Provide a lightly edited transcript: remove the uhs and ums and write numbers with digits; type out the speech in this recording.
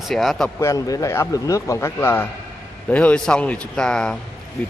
Sẽ tập quen với lại áp lực nước bằng cách là lấy hơi xong thì chúng ta bịt.